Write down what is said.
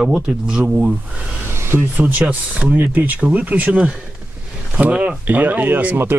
Работает вживую. То есть вот сейчас у меня печка выключена. Я смотрю,